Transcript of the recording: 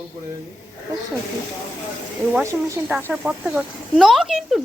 দেখছো কি? এই ওয়াশিং মেশিনটা আসার পর থেকে নো কিন্তু।